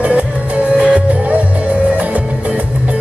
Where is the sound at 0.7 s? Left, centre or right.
Right.